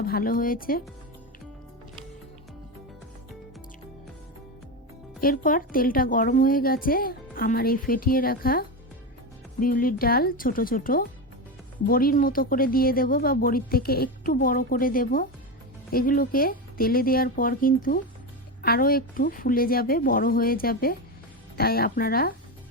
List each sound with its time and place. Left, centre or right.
0.0 s speech: left
5.2 s a woman's voice: left